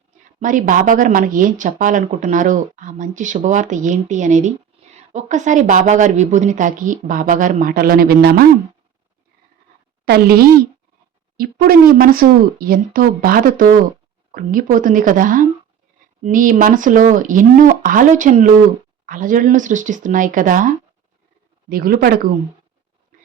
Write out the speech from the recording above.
మరి బాబాగారు మనకి ఏం చెప్పాలనుకుంటున్నారో, ఆ మంచి శుభవార్త ఏంటి అనేది ఒక్కసారి బాబాగారు విభూతిని తాకి బాబాగారు మాటల్లోనే విందామా? తల్లి, ఇప్పుడు నీ మనసు ఎంతో బాధతో కృంగిపోతుంది కదా. నీ మనసులో ఎన్నో ఆలోచనలు అలజడులను సృష్టిస్తున్నాయి కదా. దిగులు పడకు.